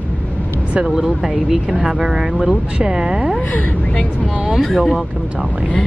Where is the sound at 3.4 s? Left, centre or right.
Left.